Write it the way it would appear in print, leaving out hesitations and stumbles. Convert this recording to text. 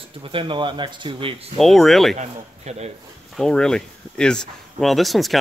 Within the next 2 weeks. Oh, really? Pen will kit out. Oh, really? Well, this one's kind